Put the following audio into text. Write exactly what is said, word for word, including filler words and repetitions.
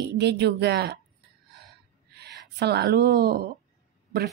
Dia juga selalu.